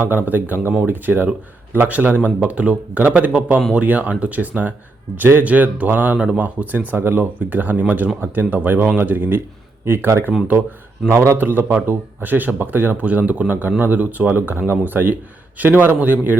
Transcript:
గణపతి గంగమ్మ ఒడికి చేరారు. లక్షలాది మంది భక్తులు గణపతి బప్ప మోరియా అంటూ చేసిన జయ జయ ధ్వనాల నడుమ హుస్సేన్ సాగర్లో విగ్రహ నిమజ్జనం అత్యంత వైభవంగా జరిగింది. ఈ కార్యక్రమంతో నవరాత్రులతో పాటు అశేష భక్తజన పూజలు అందుకున్న గణనాథుడి ఉత్సవాలు ఘనంగా ముగిశాయి. శనివారం ఉదయం 7